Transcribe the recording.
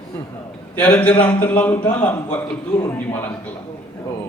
Tiada jeram terlalu dalam buatku turun di malam kelam.